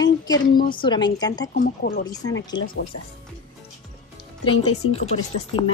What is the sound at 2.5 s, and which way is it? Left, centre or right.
Speech, centre.